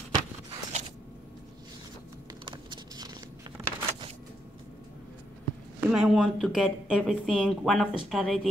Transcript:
You might want to get everything. One of the strategies.